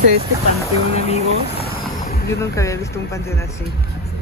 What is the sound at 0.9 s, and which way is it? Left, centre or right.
Speech, left.